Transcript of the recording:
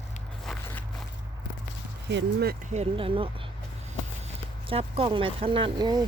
เห็นไหมเห็นแล้วเนาะ จับกล้องไม่ถนัดไง